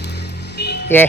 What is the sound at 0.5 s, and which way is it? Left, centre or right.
Vehicle, left.